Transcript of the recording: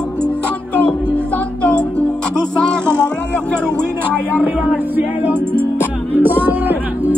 Santo, santo. Tú sabes cómo hablan los querubines allá arriba en el cielo. Padre.